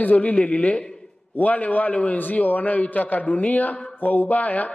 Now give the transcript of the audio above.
Lile lile, wale wale wenzio wanaoitaka dunia kwa ubaya.